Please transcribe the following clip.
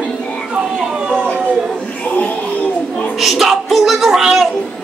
Stop fooling around!